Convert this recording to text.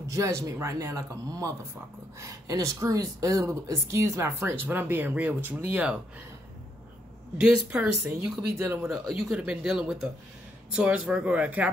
Judgment right now like a motherfucker. And excuse my French, but I'm being real with you, Leo. This person, you could be dealing with you could have been dealing with a Taurus, Virgo, or a Capricorn.